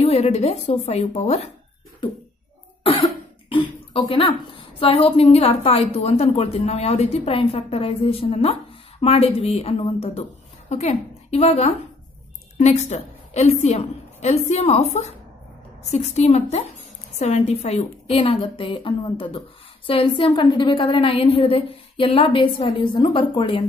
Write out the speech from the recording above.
ಎರಡಿದೆ, so 5 power 2. ಓಕೆನಾ? So I hope ನಿಮ್ಗೆ ಇದು ಅರ್ಥ ಆಯಿತು ಅಂತ ಅನ್ಕೊಳ್ತೀನಿ, ನಾವು ಯಾವ ರೀತಿ ಪ್ರೈಮ್ ಫ್ಯಾಕ್ಟರೈಸೇಷನ್ ಅನ್ನ ಮಾಡಿದ್ವಿ ಅನ್ನುವಂಥದ್ದು. ಓಕೆ, ಇವಾಗ next LCM of 60 ಮತ್ತೆ 75 ಏನಾಗುತ್ತೆ ಅನ್ನುವಂಥದ್ದು. ಸೊ LCM ಕಂಡುಹಿಡಬೇಕಾದ್ರೆ ನಾ ಏನು ಹೇಳಿದೆ, ಎಲ್ಲಾ ಬೇಸ್ ವ್ಯಾಲ್ಯೂಸ್ ಅನ್ನು ಬರ್ಕೊಳ್ಳಿ ಅಂತ.